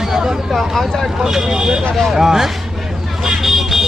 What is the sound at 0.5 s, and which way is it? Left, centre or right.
Speech, centre.